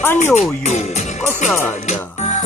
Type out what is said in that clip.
Ani oyo? Kasaadha.